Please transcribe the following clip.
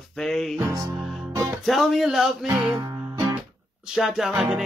Face. But tell me you love me. Shot down like an